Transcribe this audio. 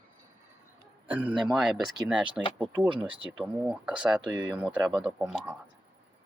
Немає безкінечної потужності, тому касетою йому треба допомагати.